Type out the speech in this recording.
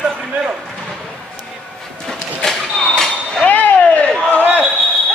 Primero. ¡Ey!